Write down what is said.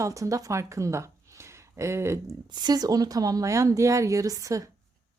Altında farkında. Siz onu tamamlayan diğer yarısı.